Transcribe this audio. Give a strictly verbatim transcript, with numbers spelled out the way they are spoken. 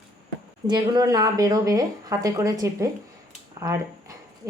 যেগুলো না বেরোবে হাতে করে চেপে। আর।